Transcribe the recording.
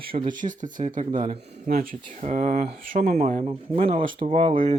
Що де чиститься і так далі. Значить, що ми маємо? Ми налаштували.